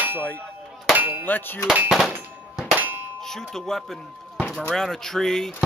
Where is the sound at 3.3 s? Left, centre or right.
Centre.